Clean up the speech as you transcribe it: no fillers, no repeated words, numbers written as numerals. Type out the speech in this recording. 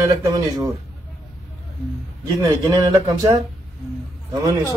لك 8 شهور. جيت من الجنينة لك كم شهر؟ 8 شهور.